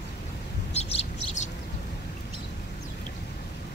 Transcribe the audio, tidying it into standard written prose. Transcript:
(no speech)